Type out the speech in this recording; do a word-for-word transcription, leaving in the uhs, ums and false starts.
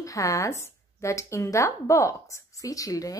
Has that in the box. See children.